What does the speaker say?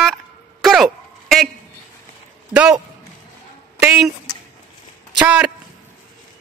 करो। 1 2 3 4।